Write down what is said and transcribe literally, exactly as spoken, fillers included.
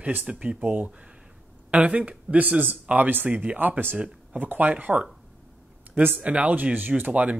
pissed at people. And I think this is obviously the opposite of a quiet heart. This analogy is used a lot in